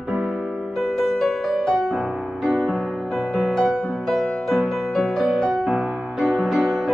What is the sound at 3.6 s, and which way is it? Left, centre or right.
Music, centre.